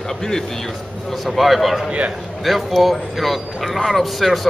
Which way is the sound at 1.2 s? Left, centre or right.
Centre.